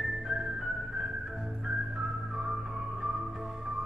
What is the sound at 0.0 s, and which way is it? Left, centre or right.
Music, centre.